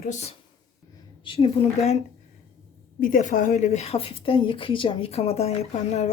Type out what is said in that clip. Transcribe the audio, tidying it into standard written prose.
Şimdi bunu ben bir defa öyle bir hafiften yıkayacağım. Yıkamadan yapanlar var.